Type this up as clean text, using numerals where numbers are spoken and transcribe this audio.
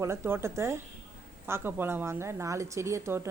போல் தோட்டத்தை பார்க்க போகலாம் வாங்க. 4 செடியை தோட்டம்.